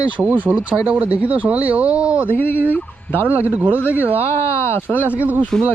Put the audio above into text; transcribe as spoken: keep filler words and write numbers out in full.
এই সবুজ হলুদ শাড়িটা পরে দেখি তো সোনালি। ও দেখি দেখি দেখি, দারুণ লাগছে, একটু ঘুরে দেখি। বাহ সোনালি, আজকে কিন্তু খুব সুন্দর লাগছে।